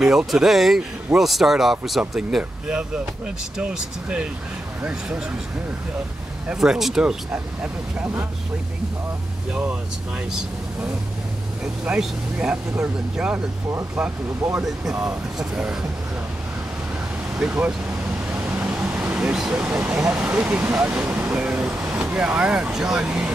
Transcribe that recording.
Meal today, we'll start off with something new. We have the French toast today. French toast was good. Yeah. French toast. Ever traveled a sleeping car? Yeah, it's nice. It's nice if you have to go to the John at 4 o'clock in the morning. Oh, it's terrible. Because they said that they have sleeping cars where. Yeah, I had John.